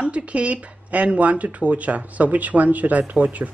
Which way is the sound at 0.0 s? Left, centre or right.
Right.